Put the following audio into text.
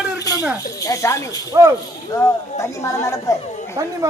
இருக்கணுமே. ஏ சாமி. ஓ. தண்ணி மேல நடப்பு. தண்ணி.